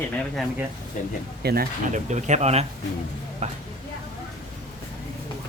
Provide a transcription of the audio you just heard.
เห็นไหมพี่ชัยเมื่อกี้ เห็นเห็น เห็นนะอ่ะเดี๋ยวไปแคปเอานะ อืม ไป